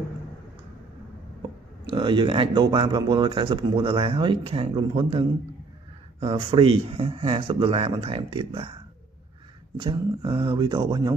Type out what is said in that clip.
យើងអាចដូរបាន999ដុល្លារហើយខាងក្រុមហ៊ុននឹង free 50ដុល្លារបន្ថែមទៀតបាទអញ្ចឹងវីដេអូរបស់ខ្ញុំ។